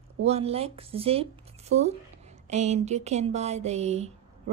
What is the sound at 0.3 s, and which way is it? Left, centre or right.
Speech, centre.